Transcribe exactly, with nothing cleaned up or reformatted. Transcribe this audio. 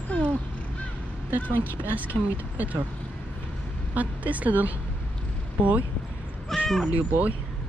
Oh, that one keep asking me to pet her. But this little boy, blue boy.